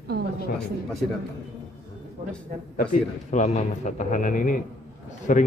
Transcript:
Pasti datang. Tapi selama masa tahanan ini sering.